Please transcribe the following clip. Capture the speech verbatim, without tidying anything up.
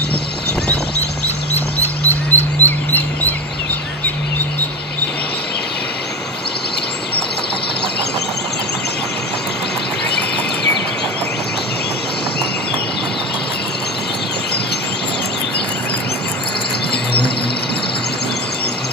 (no speech)